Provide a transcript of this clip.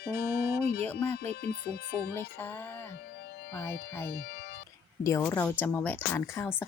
โอ้ยเยอะมากเลยเป็นฝูงๆเลยค่ะ ควายไทย เดี๋ยวเราจะมาแวะทานข้าวสัก